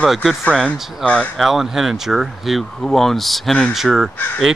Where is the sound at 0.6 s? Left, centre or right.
Centre.